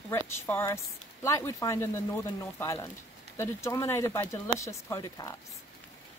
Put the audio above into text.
Rich forests like we'd find in the northern North Island that are dominated by delicious podocarps.